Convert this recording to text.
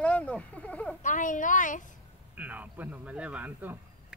Ay, no es. No, pues no me levanto.